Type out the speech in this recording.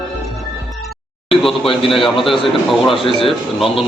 গত কয়েকদিন আগে আমাদের কাছে একটা খবর আসে যে নন্দন।